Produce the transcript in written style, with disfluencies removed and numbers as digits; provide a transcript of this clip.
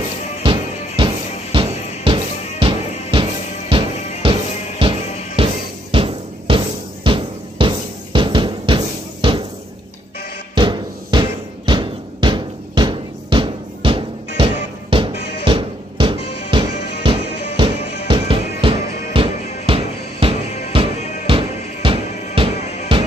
(no speech)